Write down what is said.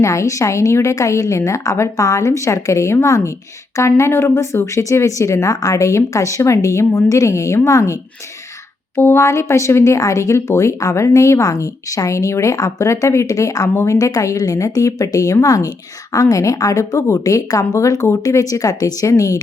ായി ഷൈനിയുടെ കയ്യിൽ നിന്ന് അവൾ പാലും ശർക്കരയും വാങ്ങി. കണ്ണനുറുമ്പ് സൂക്ഷിച്ചു വെച്ചിരുന്ന അടയും കശുവണ്ടിയും മുന്തിരിങ്ങയും വാങ്ങി. പൂവാലി പശുവിന്റെ അരികിൽ പോയി അവൾ നെയ്യ് വാങ്ങി. ഷൈനിയുടെ അപ്പുറത്തെ വീട്ടിലെ അമ്മുവിന്റെ കയ്യിൽ നിന്ന് തീപ്പെട്ടിയും വാങ്ങി. അങ്ങനെ അടുപ്പുകൂട്ടി കമ്പുകൾ കൂട്ടിവെച്ച് കത്തിച്ച് നീരി.